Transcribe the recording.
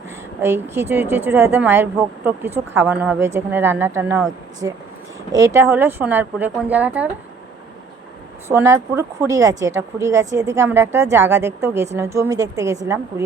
ওই খিচুড়ি টিচুড়ি হয়তো মায়ের ভোগ টোগ কিছু খাওয়ানো হবে, যেখানে রান্না টান্না হচ্ছে। এটা হলো সোনারপুরে, কোন জায়গাটা? সোনারপুর খুঁড়িগাছি। এটা খুঁড়িগাছি। এদিকে আমরা একটা জায়গা দেখতেও গেছিলাম, জমি দেখতে গেছিলাম।